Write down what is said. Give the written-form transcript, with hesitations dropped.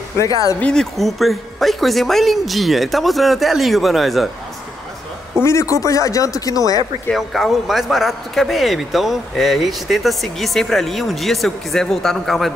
Molecada, Mini Cooper. Olha que coisinha mais lindinha. Ele tá mostrando até a língua pra nós, ó. O Mini Cooper já adianto que não é, porque é um carro mais barato do que a BM. Então, a gente tenta seguir sempre a linha. Um dia, se eu quiser voltar num carro mais